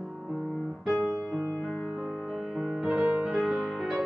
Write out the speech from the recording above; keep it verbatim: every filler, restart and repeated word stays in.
(no speech)